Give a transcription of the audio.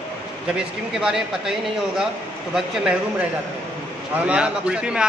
जब स्कीम के बारे में पता ही नहीं होगा तो बच्चे महरूम रह जाते हैं। और हमारा मकसद कुल्टी में।